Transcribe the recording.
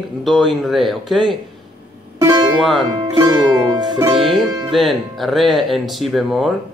Do in Re, okay? 1, 2, 3, then Re and Si bemol.